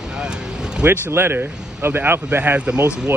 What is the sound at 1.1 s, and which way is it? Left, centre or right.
Speech, right.